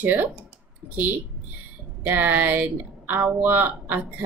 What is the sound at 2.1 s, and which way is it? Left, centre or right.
A woman's voice, right.